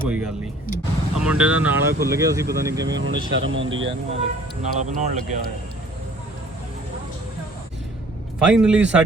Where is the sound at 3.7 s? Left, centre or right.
Right.